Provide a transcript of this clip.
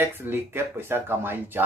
लिख के पैसा कमाई जा।